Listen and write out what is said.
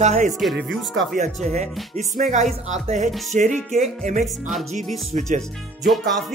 है, इसके रिव्यूज काफी अच्छे हैं। इसमें गाइस आते हैं चेरी के MX RGB switches, जो काफी